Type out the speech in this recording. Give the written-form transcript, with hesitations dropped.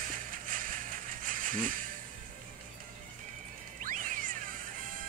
うん。